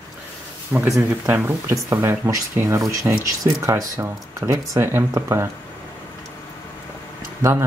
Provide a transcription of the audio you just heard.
Магазин VIPTime.ru представляет мужские наручные часы Casio, коллекция МТП. Данная